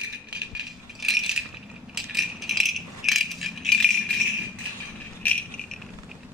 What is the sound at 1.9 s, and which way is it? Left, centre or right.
Rattle, centre.